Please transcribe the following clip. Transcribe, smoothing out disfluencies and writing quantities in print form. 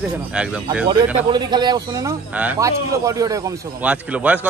একদম। আর বডি ওয়েটটা বলে দিই খালি একবার শুনে নাও। হ্যাঁ। 5 kilo body weight কমসে কম। 5 কিলো। বয়স?